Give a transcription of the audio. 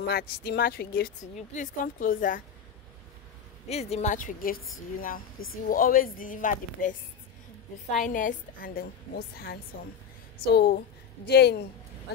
Match, the match we gave to you. Please come closer. This is the match we gave to you now. You see, we always deliver the best, the finest, and the most handsome. So, Jane.